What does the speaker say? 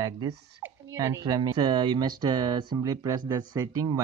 Like this. And from you must simply press the setting.